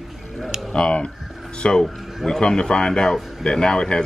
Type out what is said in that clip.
So we come to find out that now it has